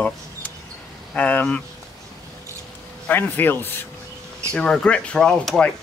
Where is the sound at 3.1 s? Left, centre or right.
Left.